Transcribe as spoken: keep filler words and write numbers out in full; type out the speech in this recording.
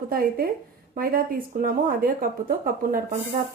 అయితే మైదా తీసుకున్నామో అదే కప్పుతో కప్పున్నర పంచదార.